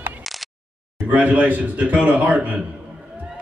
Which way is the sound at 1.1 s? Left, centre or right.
Right.